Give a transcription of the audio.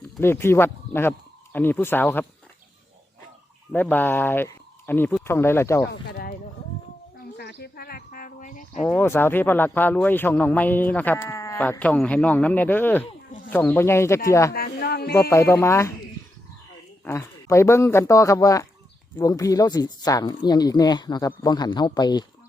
เลขที่วัดนะครับ อันนี้ผู้สาวครับ บ๊ายบาย อันนี้ผู้ช่องใดล่ะเจ้า ก็ได้เนาะ ต้องสาธิตพระรักพารวยนะคะ โอ้สาวเทพลักษ์พารวยช่องน้องไม้นะครับฝากช่องให้น้องน้ำแน่เด้อช่องบ่ใหญ่จักเทีย ดันน้อง บ่ไปบ่มาอ่ะไปเบิ่งกันต่อครับว่าหลวงพี่เราสิสั่งอิหยังอีกแน่นะครับบางหันเฮาไป